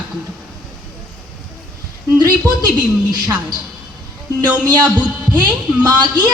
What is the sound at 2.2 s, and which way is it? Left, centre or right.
Speech, right.